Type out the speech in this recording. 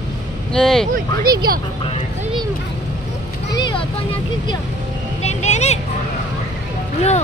Gì? Ui, cái gì kìa? Cái gì mà? Cái gì ở tòa nhà kia kìa? Đèn đèn ấy. No.